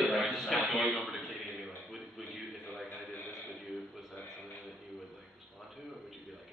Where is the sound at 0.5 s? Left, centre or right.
Centre.